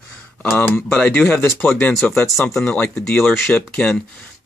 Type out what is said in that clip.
But I do have this plugged in, so if that's something that like the dealership can